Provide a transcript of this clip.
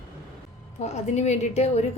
അപ്പോൾ അതിന് വേണ്ടിയിട്ട് ഒരു